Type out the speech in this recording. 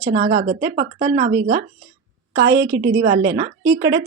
ಚೆನ್ನಾಗಾಗುತ್ತೆ. ಪಕ್ಕದಲ್ಲಿ ನಾವೀಗ ಕಾಯೋಕೆ ಇಟ್ಟಿದ್ದೀವಿ ಅಲ್ಲೇನ ಈ ಕಡೆ.